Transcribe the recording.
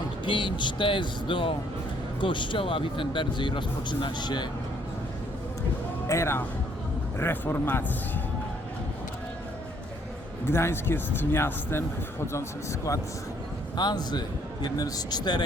Pięć tez do kościoła w Wittenberdze i rozpoczyna się era reformacji. Gdańsk jest miastem wchodzącym w skład Hanzy, jednym z czterech.